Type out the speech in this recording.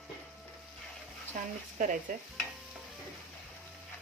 छान मिक्स करायचं आहे.